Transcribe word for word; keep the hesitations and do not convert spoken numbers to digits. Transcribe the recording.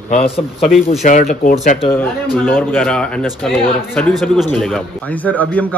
हाँ, सब सभी कुछ, shirt, coat set, lower वगैरह, एन एस का लोअर, सभी सभी कुछ मिलेगा आपको। हाँ जी सर, अभी हम।